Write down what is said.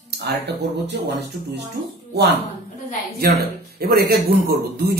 আর একটা করবো হচ্ছে 1:2:1 জিনোটাইপ। এবার একে গুণ করবো, দুই।